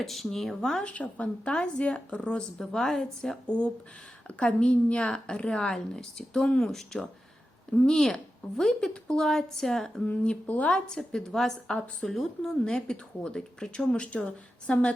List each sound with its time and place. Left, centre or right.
0.0 s speech: centre
0.9 s a woman's voice: left
2.7 s a woman's voice: centre
3.4 s a woman's voice: centre
10.4 s speech: left
10.7 s a woman's voice: centre